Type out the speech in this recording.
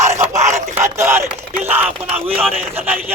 பாடத்துக்கு கத்துவாரு. இல்ல அப்ப நான் உயிரோட இருக்கிறேனா இல்லையா?